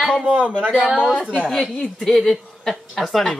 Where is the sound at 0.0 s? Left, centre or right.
Centre.